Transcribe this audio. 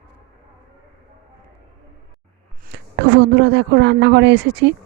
তো বন্ধুরা দেখো, রান্নাঘরে এসেছি।